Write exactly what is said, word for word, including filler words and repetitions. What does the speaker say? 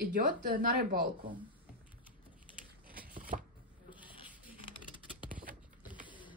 Идет на рыбалку.